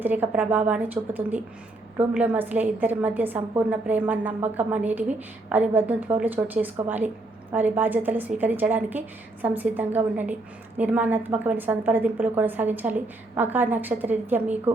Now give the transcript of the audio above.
వ్యతిరేక ప్రభావాన్ని చూపుతుంది. రూమ్లో మసిలే ఇద్దరి మధ్య సంపూర్ణ ప్రేమ, నమ్మకం అనేటివి వారి బంధుత్వంలో చోటు చేసుకోవాలి. వారి బాధ్యతలు స్వీకరించడానికి సంసిద్ధంగా ఉండండి. నిర్మాణాత్మకమైన సంప్రదింపులు కొనసాగించాలి. మకా నక్షత్రరీత్యా మీకు.